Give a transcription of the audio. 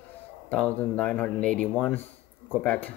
1981, Quebec.